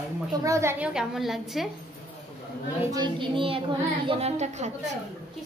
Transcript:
তোমরাও জানিও কেমন লাগছে। এই যে গিনি এখন কি যেন একটা খাচ্ছে।